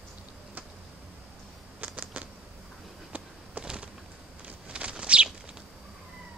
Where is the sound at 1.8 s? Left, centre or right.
Right.